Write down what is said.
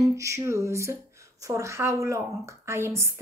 Choose for how long I am.